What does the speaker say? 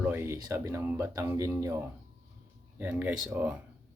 Sabi ng Batanggenyo. Yan guys, oh.